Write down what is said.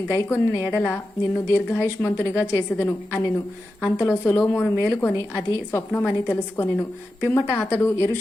గైకొనిన ఎడల నిన్ను దీర్ఘాయుష్మంతునిగా చేసెదను అనెను. అంతలో సొలొమోను మేలుకొని అది స్వప్నమని తెలుసుకొనెను. పిమ్మట అతడు.